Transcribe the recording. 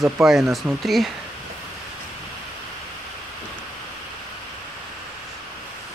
Запаяно снутри.